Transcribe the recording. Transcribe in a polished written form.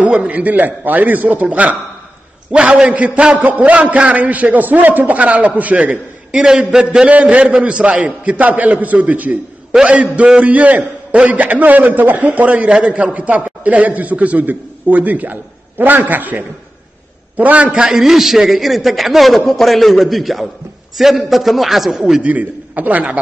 Huwa min cindi illahi, waa aayadihii suurat lbaqara. Waxa weyn kitaabka qur-aankaana in sheego, suuratulbaqara alla ku sheegay inay bedeleen reer banu Israa'iil kitaabka alla ku soo dejiyey, oo ay dooriyeen, oo ay gacmahooda inta wax ku qoreen yidhahdeen kanu kitaabka ilahay agtiisu ka soo deg, waa diinkii alle. Qur-aankaa sheegay, qur-aankaa iniin sheegay inay inta gacmahooda ku qoreen leeyihin waa diinkii alle. See dadka noocaasa wax u weydiinayda? Cabdullahi ibn Cabbaas.